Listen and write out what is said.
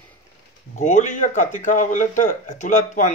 ගෝලීය කතිකාවලට ඇතුළත්.